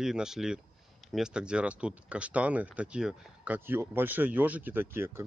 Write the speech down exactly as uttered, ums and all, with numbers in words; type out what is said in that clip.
И нашли место, где растут каштаны, такие, как ё- большие ежики такие, как.